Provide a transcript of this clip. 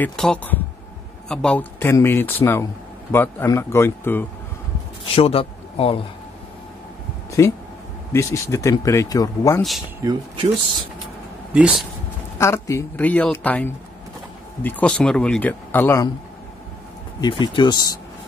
I talk about 10 minutes now, but I'm not going to show that all. See, this is the temperature. Once you choose this RT real time, the customer will get alarm if you choose.